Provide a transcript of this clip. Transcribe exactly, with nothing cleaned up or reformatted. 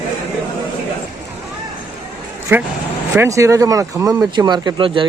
Friend friends ఈరోజు మన ఖమ్మం మిర్చి మార్కెట్లో జరిగిన.